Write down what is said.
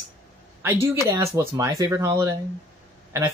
I do get asked what's my favorite holiday, and I